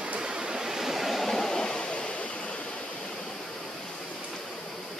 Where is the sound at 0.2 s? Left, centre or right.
Right; by 1.1 s centre.